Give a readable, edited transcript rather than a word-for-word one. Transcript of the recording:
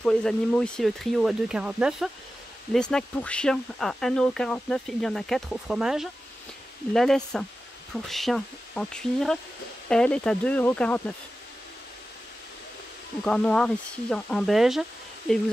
Pour les animaux, ici le trio à 2,49 €. Les snacks pour chiens à 1,49 €, il y en a 4 au fromage. La laisse pour chien en cuir, elle est à 2,49 €. Donc en noir ici, en beige. Et vous